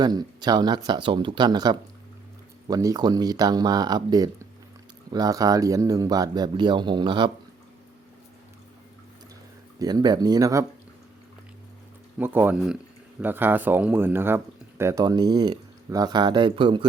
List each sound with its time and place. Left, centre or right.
0.0 s speech: centre
9.7 s speech: centre
12.2 s speech: centre